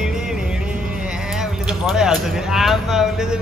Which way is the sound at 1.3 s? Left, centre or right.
Centre.